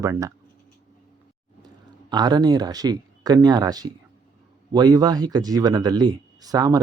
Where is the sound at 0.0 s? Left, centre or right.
Centre.